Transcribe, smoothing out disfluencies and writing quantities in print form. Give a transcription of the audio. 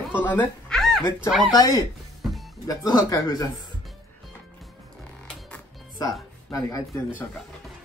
このね、めっちゃ重たいやつを開封します。さあ、何が入ってるんでしょうか。